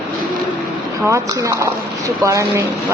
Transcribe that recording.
খাওয়াচ্ছি না, এখন কিছু করার নেই।